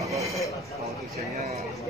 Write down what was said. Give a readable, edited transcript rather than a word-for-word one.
Kalau tujuannya.